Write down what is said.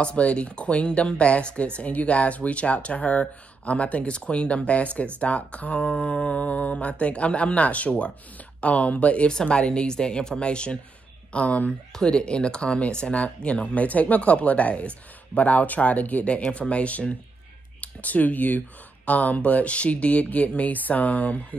Buddy, Queendom Baskets, and you guys reach out to her. I think it's queendombaskets.com. I think, I'm not sure. But if somebody needs that information, put it in the comments, and I, you know, may take me a couple of days, but I'll try to get that information to you. But she did get me some